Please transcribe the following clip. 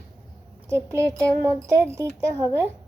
যে প্লেটের মধ্যে দিতে হবে।